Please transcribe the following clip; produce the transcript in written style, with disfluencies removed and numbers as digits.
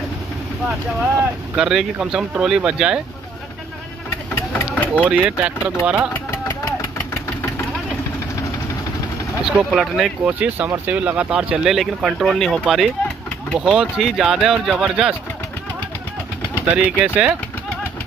कर रही है कि कम से कम ट्रॉली बच जाए। और ये ट्रैक्टर द्वारा इसको पलटने की कोशिश समर से भी लगातार चल रही है, लेकिन कंट्रोल नहीं हो पा रही। बहुत ही ज़्यादा और ज़बरदस्त तरीके से।